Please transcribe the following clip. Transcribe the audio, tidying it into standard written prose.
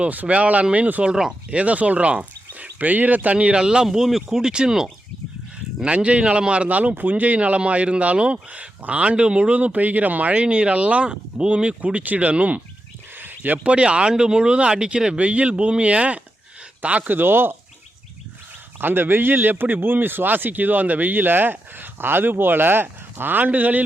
வேளாண்மைன்னு சொல்கிறோம். எதை சொல்கிறோம்? பெய்கிற தண்ணீரெல்லாம் பூமி குடிச்சிடணும். நஞ்சை நிலமாக இருந்தாலும் புஞ்சை நிலமாக இருந்தாலும் ஆண்டு முழுவதும் பெய்கிற மழை நீரெல்லாம் பூமி குடிச்சிடணும். எப்படி ஆண்டு முழுவதும் அடிக்கிற வெயில் பூமியை தாக்குதோ, அந்த வெயில் எப்படி பூமி சுவாசிக்குதோ அந்த வெயிலை, அதுபோல் ஆண்டுகளில்.